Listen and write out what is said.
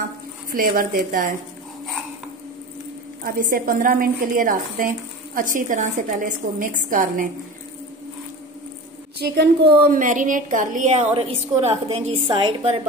Flavour देता है। अब इसे 15 मिनट के लिए रख दें, अच्छी तरह से पहले इसको मिक्स कर लें। चिकन को मैरिनेट कर लिया है और इसको रख दें जी साइड पर।